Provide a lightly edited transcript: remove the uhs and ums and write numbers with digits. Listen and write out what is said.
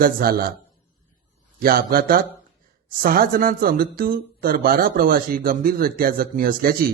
झाला. या अपघातात 6 जणांचा मृत्यू तर 12 प्रवासी गंभीररित्या जखमी असल्याची.